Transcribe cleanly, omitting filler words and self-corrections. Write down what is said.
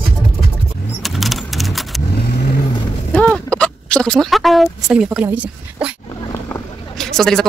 Что-то хрустнуло. Стою я по колено, видите? Ой. Создали затор.